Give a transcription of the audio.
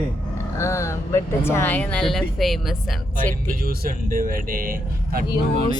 ഇവിടുത്തെ ചായ നല്ല ഫേമസ് ആണ്. കരിമ്പ് ജ്യൂസ് ഉണ്ട് ഇവിടെ. ജ്യൂസ്.